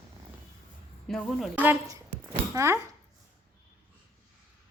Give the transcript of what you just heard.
ನಗು ನೋಡಿ. ಹಾಂ.